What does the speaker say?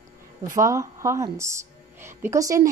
Va Hans. Because in